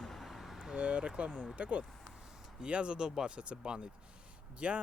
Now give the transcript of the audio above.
Рекламую. Так от, я задовбався це банить. Я.